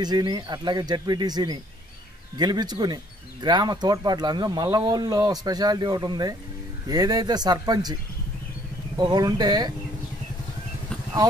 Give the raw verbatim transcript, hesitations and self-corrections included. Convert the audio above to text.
టీసీని అట్లాగే జెడ్పీటీసీని గెలిపించుకుని గ్రామ తోడ్పాట్లు, అందులో మల్లవోలులో స్పెషాలిటీ ఒకటి ఉంది. ఏదైతే సర్పంచ్ ఒకరు ఉంటే.